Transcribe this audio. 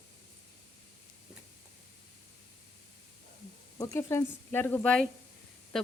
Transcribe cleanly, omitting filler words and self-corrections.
Okay friends, ಎಲ್ಲರಿಗೂ ಬಾಯ್.